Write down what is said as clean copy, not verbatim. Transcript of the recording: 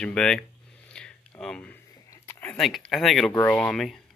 Bay. I think it'll grow on me.